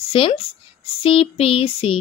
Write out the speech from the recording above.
Since CPCT.